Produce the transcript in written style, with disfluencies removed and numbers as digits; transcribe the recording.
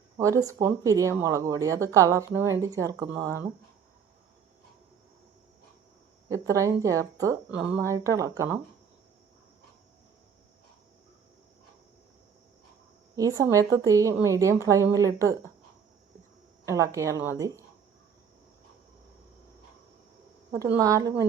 1 spoon പിരിയം മുളക് പൊടി, അത് കളറിന് വേണ്ടി ചേർക്കുന്നതാണ്. ഇത്രയും ചേർത്ത് നന്നായിട്ട് ഇളക്കണം. ഈ സമയത്ത് തീ മീഡിയം ഫ്ലെയിമിലിട്ട് ഇളക്കിയാൽ മതി. ഒരു 4 മിനിറ്റ്.